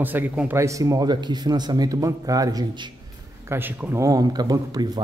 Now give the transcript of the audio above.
Consegue comprar esse imóvel aqui, financiamento bancário, gente. Caixa Econômica, Banco Privado.